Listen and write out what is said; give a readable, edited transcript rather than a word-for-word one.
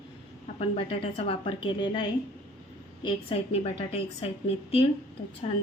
आपण बटाट्याचा वापर केलेला आहे. एक साईडने बटाटे, एक साईडने तीळ, तर छान.